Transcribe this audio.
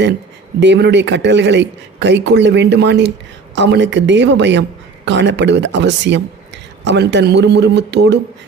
தேவனுடைய கட்டளைகளை கைக்கொள்ள வேண்டுமானில் அவனுக்கு தேவ பயம் காணப்படுவது அவசியம். அவன் தன் முறுமுறுமுத்தோடும்.